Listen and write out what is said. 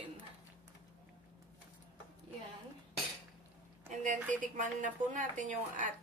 Yan. And then, titikman na po natin yung